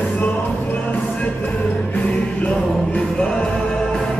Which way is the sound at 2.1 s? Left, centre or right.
Left.